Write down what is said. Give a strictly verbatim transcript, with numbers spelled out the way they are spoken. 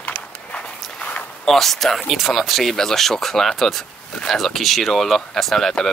Aztán itt van a trébe ez a sok, látod? Ez a kicsi rolla, ezt nem lehet ebbe.